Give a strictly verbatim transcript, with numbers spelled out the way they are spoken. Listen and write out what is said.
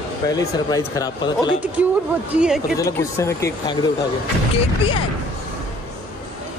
पहले ही सरप्राइज खराब, पता चला कितनी क्यूट बच्ची है, पता चला गुस्से में केक फेंक दे उठा के। केक भी है।